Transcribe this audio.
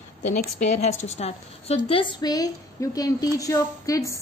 The next pair has to start. So this way you can teach your kids.